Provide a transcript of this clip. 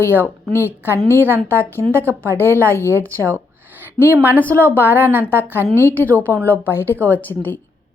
నీ కన్నీరంతా కిందకి పడేలా ఏడ్చావు. నీ మనసులో భారానంతా కన్నీటి రూపంలో బయటకు వచ్చింది.